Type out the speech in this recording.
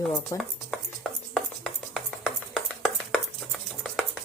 घेऊ आपण.